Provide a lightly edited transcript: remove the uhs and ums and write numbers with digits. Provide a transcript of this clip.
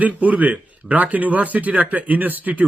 দিন পূর্বে ব্র্যাক ইউনিভার্সিটির একটা ইনস্টিটিউট।